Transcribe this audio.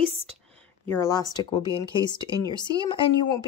Your elastic will be encased in your seam and you won't be